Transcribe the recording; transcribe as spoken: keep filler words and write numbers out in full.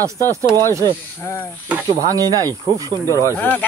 আস্তে আস্তে হয়েছে, একটু ভাঙি নাই, খুব সুন্দর হয়েছে।